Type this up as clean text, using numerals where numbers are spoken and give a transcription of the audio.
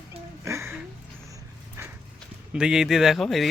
দেখি এইদিকে দেখো, এদিকে।